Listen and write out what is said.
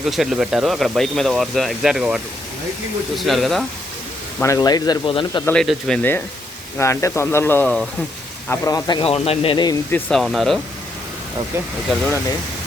షెడ్లు పెట్టారు. అక్కడ బైక్ మీద వాటర్, ఎగ్జాక్ట్గా వాటర్ చూస్తున్నారు కదా. మనకు లైట్ సరిపోదని పెద్ద లైట్ వచ్చిపోయింది. ఇంకా అంటే తొందరలో అప్రమత్తంగా ఉండండి అని ఇంటిస్తూ ఉన్నారు. ఓకే, ఇక్కడ చూడండి.